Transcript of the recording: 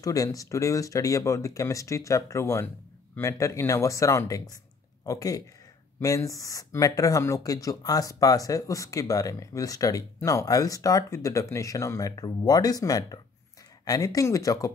Students, today we'll study about the chemistry chapter 1, matter in our surroundings. Okay, means matter हम लोग के जो आसपास है उसके बारे में we'll study. Now I will start with the definition of matter. What is matter? Anything which occupies